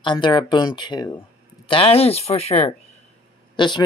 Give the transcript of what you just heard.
On their Ubuntu. That is for sure. This